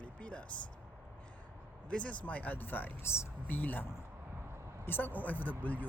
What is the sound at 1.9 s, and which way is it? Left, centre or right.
Speech, centre.